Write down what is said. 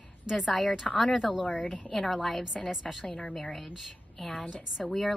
Desire to honor the Lord in our lives and especially in our marriage. And so we are